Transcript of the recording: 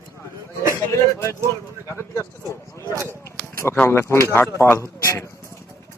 ওকে, আমরা এখন ঘাট পার হচ্ছে।